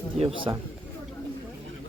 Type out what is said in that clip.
Є все.